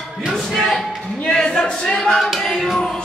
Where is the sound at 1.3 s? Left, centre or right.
Centre.